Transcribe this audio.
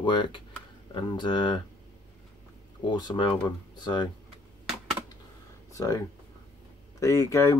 Work, and awesome album. So there you go.